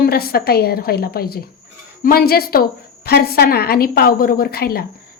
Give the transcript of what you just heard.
रस्सा तयार व्हायला पाहिजे, म्हणजेच तो फरसाणा आणि पावबरोबर खायला.